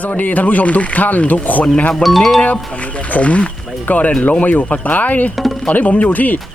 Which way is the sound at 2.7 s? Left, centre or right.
Left.